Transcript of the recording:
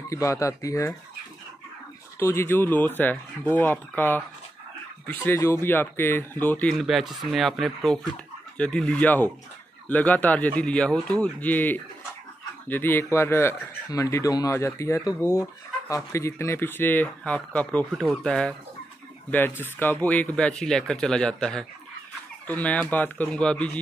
की बात आती है तो ये जो लॉस है वो आपका पिछले जो भी आपके 2-3 बैचेस में आपने प्रॉफिट यदि लिया हो, लगातार यदि लिया हो, तो ये यदि एक बार मंडी डाउन आ जाती है तो वो आपके जितने पिछले आपका प्रॉफिट होता है बैचेस का, वो एक बैच ही लेकर चला जाता है। तो मैं बात करूंगा अभी जी।